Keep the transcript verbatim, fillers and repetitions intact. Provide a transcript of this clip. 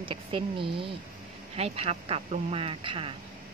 จากเส้นนี้ ให้พับกลับลงมาค่ะ